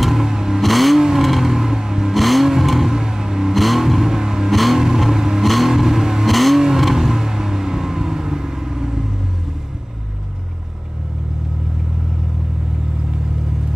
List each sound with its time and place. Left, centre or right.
0.2 s vehicle: centre
0.6 s vehicle: centre
1.5 s vehicle: centre
2.1 s vehicle: centre
2.9 s vehicle: centre
3.5 s vehicle: centre
4.0 s vehicle: centre
4.5 s vehicle: centre
4.7 s vehicle: centre
5.4 s vehicle: centre
5.7 s vehicle: centre
6.2 s vehicle: centre